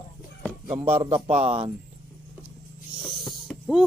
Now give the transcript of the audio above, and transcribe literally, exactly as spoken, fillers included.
Gambar depan. Uh.